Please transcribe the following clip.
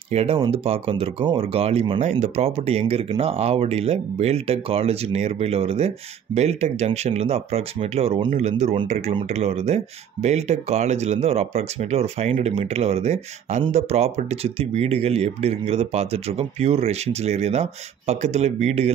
இடம் வந்து பார்க்க வந்திருக்கோம். ஒரு காலி மனை. இந்த ப்ராப்பர்ட்டி எங்கே இருக்குன்னா ஆவடியில் வேல்டெக் காலேஜ் நியர்பையில் வருது. வேல்டெக் ஜங்ஷன்லேருந்து அப்ராக்சிமேட்லி ஒரு 1லேருந்து ஒரு 1.5 கிலோமீட்டரில் வருது. வேல்டெக் காலேஜ்லேருந்து ஒரு அப்ராக்சிமேட்லி ஒரு 500 மீட்டரில் வருது. அந்த ப்ராப்பர்ட்டி சுற்றி வீடுகள் எப்படி இருக்குங்கிறத பார்த்துட்ருக்கோம். Pure residential area தான். பக்கத்தில் வீடுகள்.